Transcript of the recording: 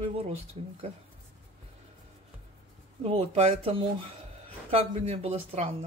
Своего родственника. Вот, поэтому, как бы ни было странно.